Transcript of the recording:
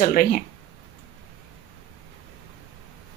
चल रही हैं।